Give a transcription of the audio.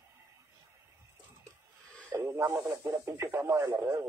Eso es nada más la pura pinche fama de las redes.